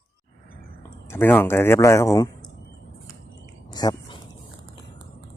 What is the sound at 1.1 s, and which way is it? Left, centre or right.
Speech, centre.